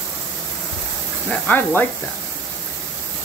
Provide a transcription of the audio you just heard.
Man, I like that.